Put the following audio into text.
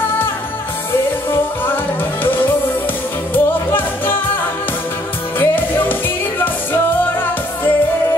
El mo.